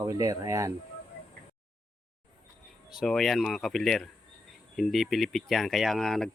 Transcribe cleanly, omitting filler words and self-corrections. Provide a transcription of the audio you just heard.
Welder, ayan. So ayan mga kawilder, hindi pilipit yan. Kaya nga.